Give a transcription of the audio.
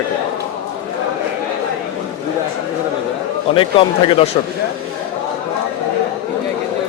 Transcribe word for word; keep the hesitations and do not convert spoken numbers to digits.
অনেক কম থাকে দর্শক।